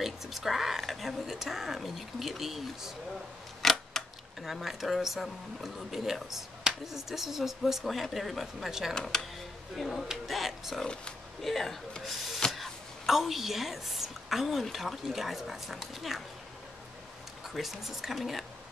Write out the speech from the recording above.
Rate, subscribe, have a good time, and you can get these. And I might throw in something a little bit else. This is what's gonna happen every month on my channel. You know that. So yeah. Oh yes, I want to talk to you guys about something now. Christmas is coming up.